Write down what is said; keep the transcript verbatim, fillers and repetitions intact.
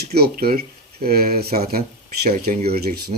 Yoktur. Şöyle zaten pişerken göreceksiniz.